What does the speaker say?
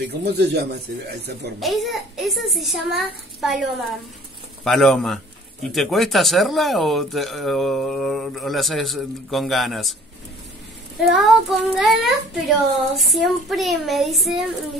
¿Cómo se llama esa forma? Eso se llama paloma. Paloma. ¿Y te cuesta hacerla o la haces con ganas? Lo hago con ganas, pero siempre me dicen.